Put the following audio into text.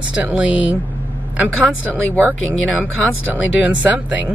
I'm constantly working, you know, I'm constantly doing something.